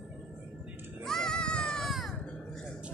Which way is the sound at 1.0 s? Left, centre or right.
Centre.